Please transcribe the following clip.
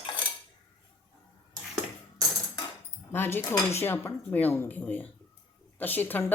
भाजी थोडीशी आपण मिळवून घेऊया. तशी थंड.